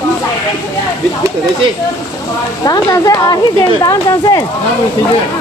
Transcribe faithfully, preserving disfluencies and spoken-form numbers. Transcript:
等陣先啊，希靜，等陣先。